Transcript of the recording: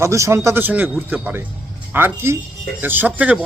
সাধু সন্তানদের সঙ্গে ঘুরতে পারে। আর কি সব থেকে।